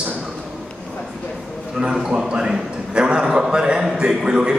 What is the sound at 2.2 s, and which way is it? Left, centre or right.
A man's voice, centre.